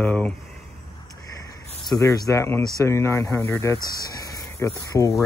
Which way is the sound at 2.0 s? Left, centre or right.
Centre.